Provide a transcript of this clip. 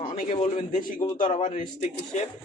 অনেকে বলবেন দেশি কবুতর আবার রেস্টে কিসের?